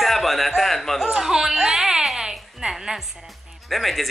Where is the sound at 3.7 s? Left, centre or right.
Centre.